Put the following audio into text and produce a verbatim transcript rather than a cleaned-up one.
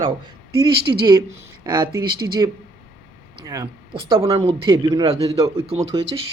তিরিশটি যে তিরিশটি যে প্রস্তাবনার মধ্যে বিভিন্ন রাজনৈতিক দল ঐক্যমত হয়েছে।